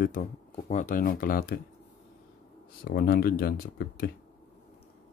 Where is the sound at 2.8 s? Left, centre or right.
Left.